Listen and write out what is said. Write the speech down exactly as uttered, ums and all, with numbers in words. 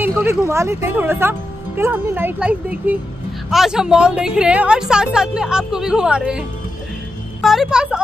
इनको भी घुमा लेते हैं थोड़ा सा। कल हमने नाइट लाइफ देखी, आज हम मॉल देख रहे हैं और साथ साथ में आपको भी घुमा रहे हैं। हमारे पास।